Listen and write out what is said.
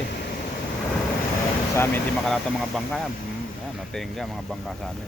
Sa amin hindi makalata mga bangka. Ayan, matenga mga bangka sa amin.